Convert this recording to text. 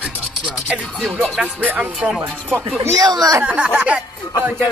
LUT block, that's where I'm from. Fuck with me. Yeah, man. I put